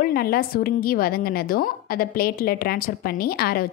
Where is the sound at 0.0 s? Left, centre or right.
Left.